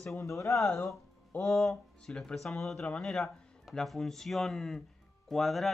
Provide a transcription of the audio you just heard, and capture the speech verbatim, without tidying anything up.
Segundo grado, o si lo expresamos de otra manera, la función cuadrática.